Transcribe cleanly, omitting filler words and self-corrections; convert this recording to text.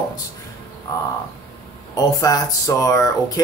All fats are okay.